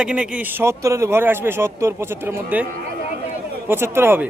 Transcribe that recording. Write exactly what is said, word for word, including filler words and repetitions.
কিনে কি সত্তরের ঘরে আসবে? সত্তর পঁচাত্তরের মধ্যে, পঁচাত্তর হবে।